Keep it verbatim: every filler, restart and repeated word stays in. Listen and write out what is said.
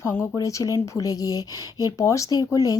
ভঙ্গ করেছিলেন ভুলে গিয়ে। এরপর স্থির করলেন।